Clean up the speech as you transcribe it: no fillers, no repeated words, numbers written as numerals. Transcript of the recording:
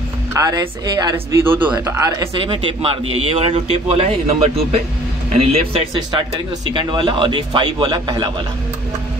RSA RSB दो दो है, तो RSA में टेप मार दिया। ये वाला जो टेप वाला है नंबर 2 पे, यानी लेफ्ट साइड से स्टार्ट करेंगे तो सेकंड वाला, और ये 5 वाला पहला वाला।